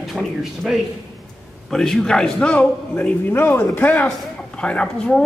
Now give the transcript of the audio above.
20 years to make. But as you guys know, many of you know, in the past, pineapples were